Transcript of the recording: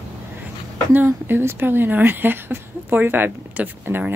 No, it was probably an hour and a half. 45 to an hour and a half.